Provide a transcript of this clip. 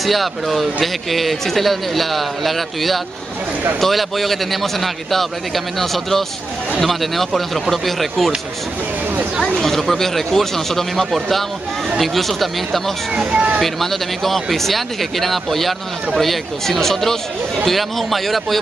Pero desde que existe la gratuidad, todo el apoyo que tenemos se nos ha quitado. Prácticamente nosotros nos mantenemos por nuestros propios recursos. Nuestros propios recursos, nosotros mismos aportamos, incluso también estamos firmando también con auspiciantes que quieran apoyarnos en nuestro proyecto. Si nosotros tuviéramos un mayor apoyo